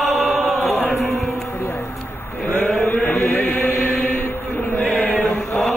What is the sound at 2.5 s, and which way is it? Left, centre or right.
Chant, left.